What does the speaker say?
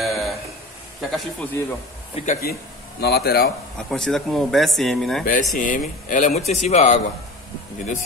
Que a caixa de fusível fica aqui na lateral. A conhecida como BSM, né? BSM, ela é muito sensível à água, entendeu?